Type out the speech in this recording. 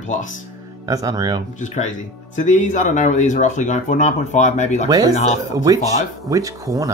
Plus. That's unreal. Which is crazy. So these, I don't know what these are roughly going for. 9.5, maybe like 3.5 to 5. Which corner?